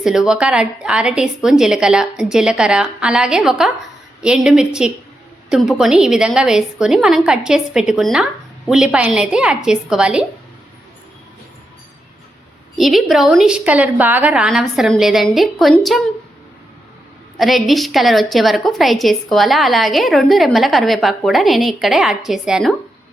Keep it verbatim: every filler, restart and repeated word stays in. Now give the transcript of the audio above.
ఒక అర tea spoon జీలకర్ర జీలకర్ర అలాగే ఒక ఎండుమిర్చి తుంపుకొని ఈ విధంగా వేసుకొని మనం కట్ చేసి పెట్టుకున్న ఉల్లిపాయలను అయితే యాడ్ చేసుకోవాలి. ఇవి బ్రౌనిష్ కలర్ బాగా రానవసరం లేదండి, కొంచెం రెడ్డిష్ కలర్ వచ్చే వరకు ఫ్రై చేసుకోవాలి. అలాగే రెండు రెమ్మల కరివేపాకు కూడా నేను ఇక్కడే యాడ్ చేశాను.